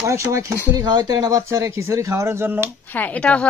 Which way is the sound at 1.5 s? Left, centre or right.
Right.